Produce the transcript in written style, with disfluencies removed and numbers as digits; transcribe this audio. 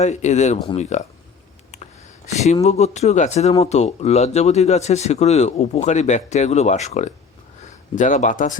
এদের ভূমিকা। শিম্বগোত্রীয় গাছেদের মতো লজ্জাবতী গাছের শিকড়েও উপকারী ব্যাকটেরিয়াগুলো বাস করে, যারা বাতাসে।